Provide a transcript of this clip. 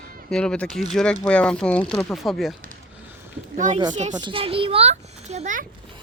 Nie lubię takich dziurek, bo ja mam tą trypofobię. Nie mogę na to patrzeć. Strzeliło? Ciebie?